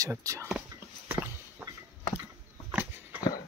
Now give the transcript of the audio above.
अच्छा।